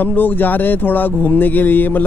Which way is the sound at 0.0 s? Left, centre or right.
Left.